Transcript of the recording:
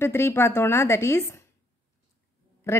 3 பார்த்தோன்னா that is.